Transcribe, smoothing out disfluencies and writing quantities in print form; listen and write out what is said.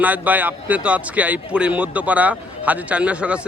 জুনায়েদ ভাই, আপনি তো আজকে এই পুরী মধ্যপাড়া হাজী চানমিয়া সরকার।